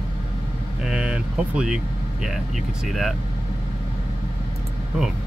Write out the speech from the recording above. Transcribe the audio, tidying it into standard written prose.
And hopefully, you can see that. Boom.